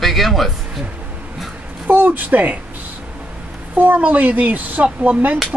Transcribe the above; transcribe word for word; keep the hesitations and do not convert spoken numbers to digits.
Begin with. Food stamps, formerly the Supplemental.